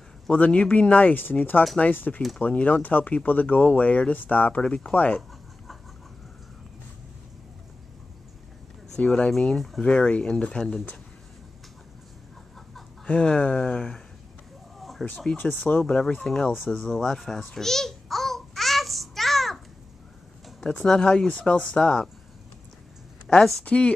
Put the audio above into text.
Well, then you be nice and you talk nice to people and you don't tell people to go away or to stop or to be quiet. See what I mean? Very independent. Her speech is slow, but everything else is a lot faster. P-O-S, stop! That's not how you spell stop. S-T.